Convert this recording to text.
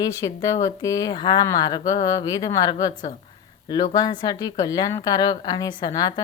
सिद्ध होते. हा मार्ग वेदमार्गच लोकांसाठी कल्याणकारक आणि सनातन.